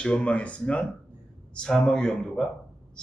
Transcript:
지원망이 있으면 사망 위험도가